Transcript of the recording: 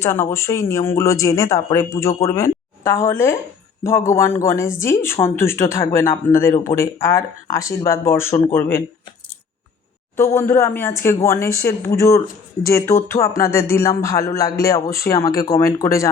চান অবশ্যই নিয়মগুলো জেনে তারপরে পুজো করবেন, তাহলে ভগবান গণেশজি সন্তুষ্ট থাকবেন আপনাদের উপরে আর আশীর্বাদ বর্ষণ করবেন। তো বন্ধুরা, আমি আজকে গণেশের পুজোর যে তথ্য আপনাদের দিলাম, ভালো লাগলে অবশ্যই আমাকে কমেন্ট করে।